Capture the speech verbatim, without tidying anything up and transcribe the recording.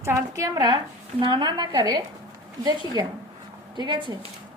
চাঁদকে আমরা নানান আকারে দেখি কেন? ঠিক আছে।